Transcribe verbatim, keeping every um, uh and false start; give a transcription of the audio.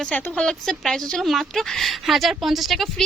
কাছে এত ভালো লাগছে। প্রাইস হচ্ছিল মাত্র হাজার পঞ্চাশ টাকা, ফ্রি।